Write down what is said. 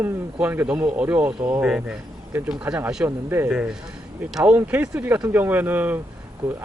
구하는 게 너무 어려워서 네네. 그게 좀 가장 아쉬웠는데 네. 이 다온 K3 같은 경우에는 그